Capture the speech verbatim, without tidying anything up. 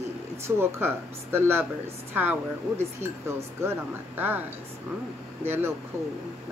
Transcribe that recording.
Two of Cups, the Lovers, Tower. Oh, this heat feels good on my thighs. Mm, they're a little cool.